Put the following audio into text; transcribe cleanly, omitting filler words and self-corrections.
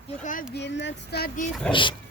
Yok abi, bir yerinden tutar diye.